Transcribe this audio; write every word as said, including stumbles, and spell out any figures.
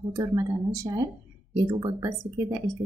خاطر ما تعملش عرق، يا دوبك بس كده.